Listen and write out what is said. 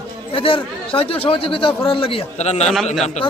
এদের সাহায্য সহযোগিতা করার লাগিয়া। তার নাম?